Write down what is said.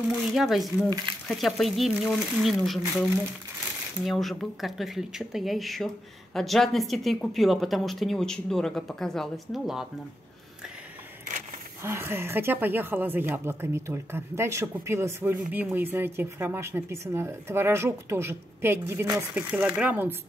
Думаю, я возьму. Хотя, по идее, мне он и не нужен был. Ну, у меня уже был картофель. Что-то я еще от жадности-то и купила, потому что не очень дорого показалось. Ну, ладно. Хотя поехала за яблоками только. Дальше купила свой любимый, знаете, фромаж написано, творожок тоже 5,90 килограмм. Он